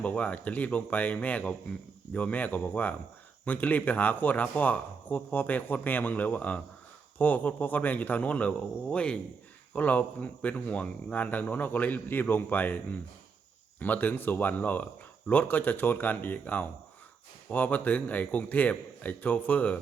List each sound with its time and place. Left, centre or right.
0.0 s speech: centre